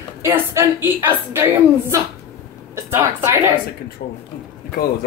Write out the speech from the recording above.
SNES games! It's so exciting! Classic controller. Nicole, is